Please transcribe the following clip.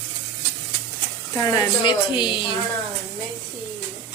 ધાણા, મેથી. ધાણા, મેથી.